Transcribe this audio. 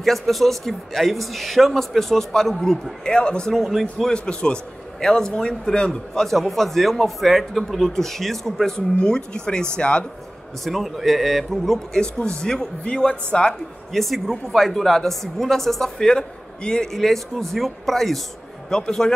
Porque as pessoas que... Aí você chama as pessoas para o grupo. Você não inclui as pessoas. Elas vão entrando. Fala assim, ó, vou fazer uma oferta de um produto X com preço muito diferenciado. Você não, para um grupo exclusivo via WhatsApp. E esse grupo vai durar da segunda a sexta-feira e ele é exclusivo para isso. Então a pessoa já